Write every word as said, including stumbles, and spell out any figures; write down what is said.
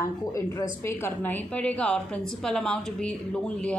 को इंटरेस्ट पे करना ही पड़ेगा और प्रिंसिपल अमाउंट भी लोन लिया।